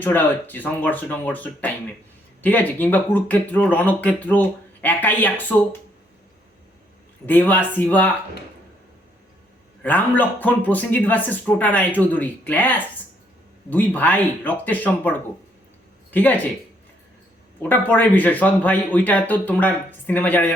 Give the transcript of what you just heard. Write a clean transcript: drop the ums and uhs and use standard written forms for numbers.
ছোড়া হচ্ছে সংঘর্ষ টংঘর্ষের টাইমে, ঠিক আছে? কিংবা কুরুক্ষেত্র, রণক্ষেত্র, একাই 100, দেবা শিবা, রাম লক্ষণ, প্রসেনজিৎ ভার্সেস টোটা রায়চৌধুরী, ক্ল্যাশ, দুই ভাই, রক্তের সম্পর্ক, ঠিক আছে? ওটা পরের বিষয়, সৎ ভাই, ওইটা তো তোমরা সিনেমা যারা যারা।